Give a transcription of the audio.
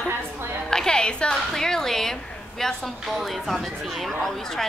Okay, so clearly we have some bullies on the team, always trying